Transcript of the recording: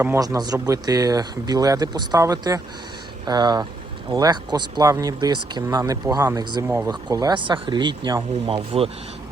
Можна зробити біледи, поставити. Легкосплавні диски на непоганих зимових колесах, літня гума в